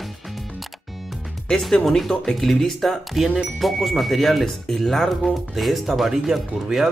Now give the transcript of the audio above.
Este monito equilibrista tiene pocos materiales. El largo de esta varilla curveada.